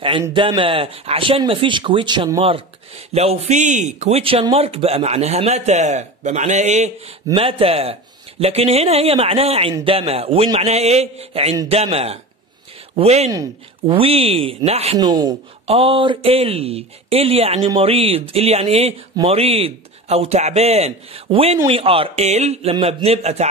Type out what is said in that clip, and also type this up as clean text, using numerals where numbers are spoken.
عندما، عشان ما فيش question mark. لو في question mark بقى معناها متى، بقى معناها إيه؟ متى. لكن هنا هي معناها عندما. When معناها إيه؟ عندما. When we نحن are ill، ill يعني مريض، ill يعني إيه؟ مريض أو تعبان. When we are ill لما بنبقى.